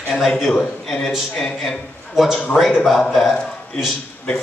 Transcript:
And they do it. And what's great about that is because